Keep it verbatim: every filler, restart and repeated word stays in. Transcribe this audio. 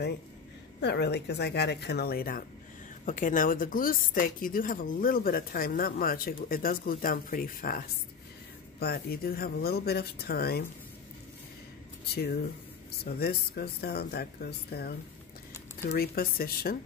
Right? Not really, because I got it kind of laid out. Okay, now with the glue stick, you do have a little bit of time, not much. It, it does glue down pretty fast, but you do have a little bit of time to, so this goes down, that goes down, to reposition.